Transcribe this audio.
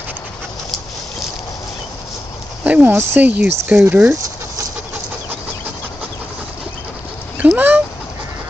They want to see you, Scooter. Come on.